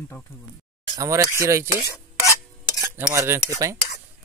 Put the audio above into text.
ଆମର ଏତିକି ରହିଛି ଏମର୍ଜେନ୍ସି ପାଇଁ।